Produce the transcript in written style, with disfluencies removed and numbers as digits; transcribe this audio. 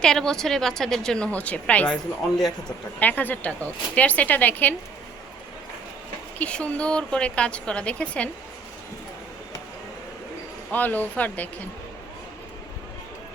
13 বছরের বাচ্চাদের জন্য হচ্ছে প্রাইস প্রাইস হলো অনলি 1000 টাকা। 1000 টাকা। ফেয়ার্স, এটা দেখেন কি সুন্দর করে কাজ করা, দেখেছেন? অল ওভার দেখেন।